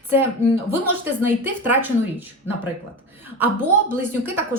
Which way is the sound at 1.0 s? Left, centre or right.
Centre.